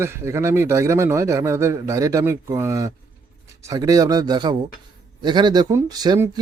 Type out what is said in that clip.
এখানে আমি ডায়াগ্রামে নয়, আপনাদের ডাইরেক্ট আমি সার্কিটেই আপনাদের দেখাবো। এখানে দেখুন সেম।